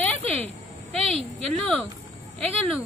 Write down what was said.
ଦେଖେ, ଏଇ ଗେଲୁ, ଏ ଗେଲୁ।